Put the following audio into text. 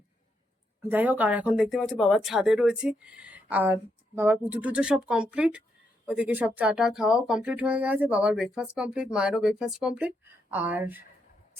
যাই হোক, আর এখন দেখতে পাচ্ছি বাবার ছাদে রয়েছি, আর বাবার পুজো টুজো সব কমপ্লিট, ওদিকে সব চাটা খাওয়াও কমপ্লিট হয়ে গেছে, বাবার ব্রেকফাস্ট কমপ্লিট, মায়েরও ব্রেকফাস্ট কমপ্লিট। আর